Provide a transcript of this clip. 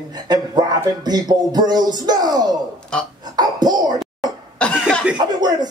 And robbing people, Bruce. No! I'm poor. I've been wearing the